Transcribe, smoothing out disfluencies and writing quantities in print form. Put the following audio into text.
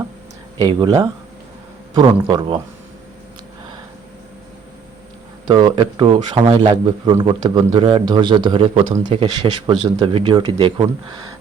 এইগুলা পূরণ করব। তো একটু সময় লাগবে পূরণ করতে বন্ধুরা, ধৈর্য ধরে প্রথম থেকে শেষ পর্যন্ত ভিডিওটি দেখুন।